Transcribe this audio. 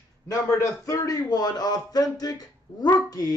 Number to 31, authentic rookie.